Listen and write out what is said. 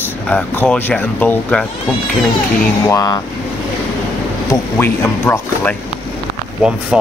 Courgette and bulgur, pumpkin and quinoa, buckwheat and broccoli, 1.